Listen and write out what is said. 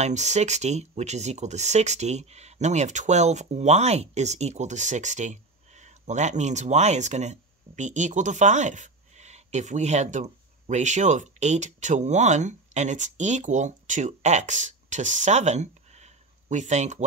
Times 60, which is equal to 60. And then we have 12y is equal to 60. Well, that means y is going to be equal to 5. If we had the ratio of 8 to 1 and it's equal to x to 7, we think,